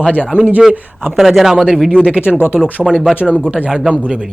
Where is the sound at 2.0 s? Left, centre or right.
Right.